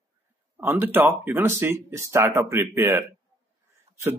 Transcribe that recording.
On the top, you're going to see Startup Repair. So